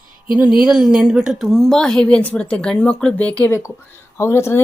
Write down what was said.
ಇನ್ನು ನೀರಲ್ಲಿ ನೆಂದ್ಬಿಟ್ರೆ ತುಂಬ ಹೆವಿ ಅನಿಸ್ಬಿಡುತ್ತೆ. ಗಂಡು ಮಕ್ಕಳು ಬೇಕೇ ಬೇಕು, ಅವ್ರ ಹತ್ರನೇ.